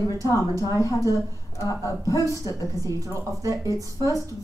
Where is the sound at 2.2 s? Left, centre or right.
Right.